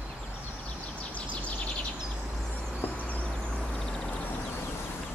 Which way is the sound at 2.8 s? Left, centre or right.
Left.